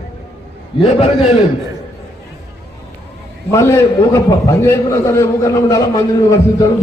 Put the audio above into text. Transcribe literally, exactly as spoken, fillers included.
ఏ పని చేయలేదు. మళ్ళీ ఊక పని చేయకుండా సరే ఊకన్నా ఉండాలా, మందిని విమర్శించడం.